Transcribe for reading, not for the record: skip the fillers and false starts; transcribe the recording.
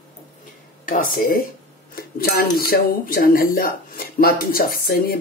كاسة مشان شو؟ مشان هلا ما تنشف الصينية.